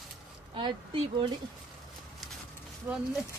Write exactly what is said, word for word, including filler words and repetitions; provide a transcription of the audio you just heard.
അടിപൊളി. വന്ന്.